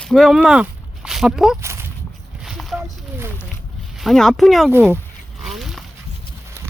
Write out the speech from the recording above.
왜 엄마? 아파? 아니 아프냐고. 아니.